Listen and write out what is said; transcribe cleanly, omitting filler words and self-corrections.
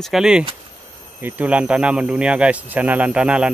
Sekali. Itu lantana mendunia guys. Di sana lantana.